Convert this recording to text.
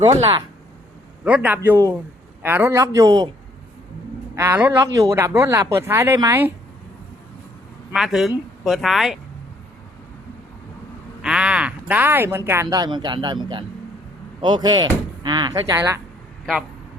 รถล่ะ รถดับอยู่ รถล็อกอยู่ รถล็อกอยู่ ดับรถล่ะ เปิดท้ายได้ไหม มาถึงเปิดท้าย ได้เหมือนกันได้เหมือนกันได้เหมือนกัน โอเค เข้าใจละครับ